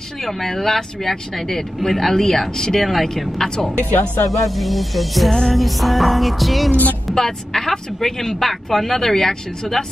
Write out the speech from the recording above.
Actually, on my last reaction I did with Aaliyah, she didn't like him at all. If you are sad, why have you removed your dress? But I have to bring him back for another reaction, so that's